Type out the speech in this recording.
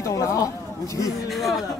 懂了啊，武器。